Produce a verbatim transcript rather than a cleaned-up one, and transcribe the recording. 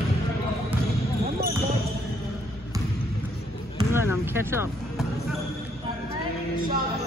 Let them catch up.